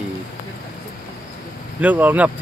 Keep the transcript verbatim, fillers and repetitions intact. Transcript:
Nước nó ngập.